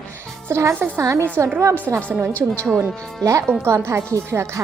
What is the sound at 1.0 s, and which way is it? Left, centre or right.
Music, right.